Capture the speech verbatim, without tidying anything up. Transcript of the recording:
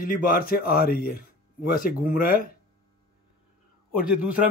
बिजली बाहर से आ रही है, वो ऐसे घूम रहा है। और जो दूसरा।